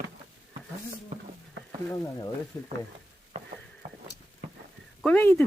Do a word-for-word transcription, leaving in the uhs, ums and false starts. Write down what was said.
아이고, 생각나네, 어렸을 때. 꼬맹이들.